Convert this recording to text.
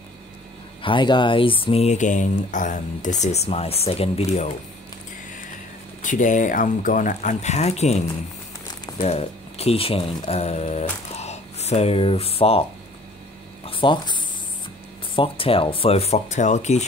Hi guys, me again. This is my second video. Today I'm gonna unpacking the keychain, fur foxtail keychain.